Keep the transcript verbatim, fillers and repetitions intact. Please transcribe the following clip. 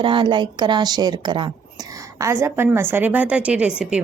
करा, लाईक करा, शेअर करा. आज आपण मसाले भाताची रेसिपी.